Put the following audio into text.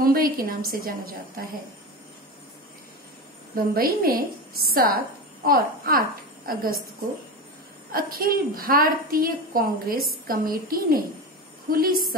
मुंबई के नाम से जाना जाता है। बंबई में 7 और 8 अगस्त को अखिल भारतीय कांग्रेस कमेटी ने खुली।